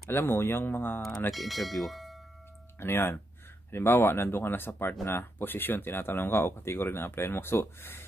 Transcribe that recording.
Alam mo, yung mga nag-interview, ano yan? Halimbawa, nandun ka na sa part na position, tinatanong ka o category na applyan mo. So,